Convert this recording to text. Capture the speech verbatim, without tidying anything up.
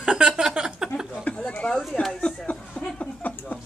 Hulle bou die huise.